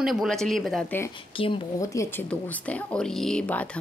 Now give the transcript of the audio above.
उन्होंने बोला, चलिए बताते हैं कि हम बहुत ही अच्छे दोस्त हैं और ये बात।